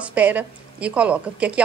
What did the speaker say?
Prospera e coloca. Porque aqui